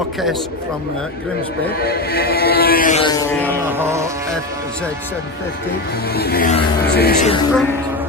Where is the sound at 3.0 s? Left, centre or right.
Centre.